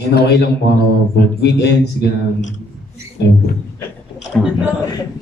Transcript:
And okay lang mga weekends, ganun. Ayun po.